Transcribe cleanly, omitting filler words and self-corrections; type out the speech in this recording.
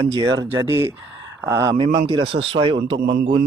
Banjir, jadi memang tidak sesuai untuk mengguna.